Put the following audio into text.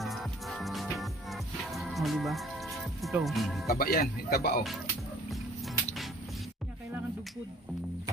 Oh, di ba? Ito. Taba yan, taba oh. Kaya kailangan dugpod.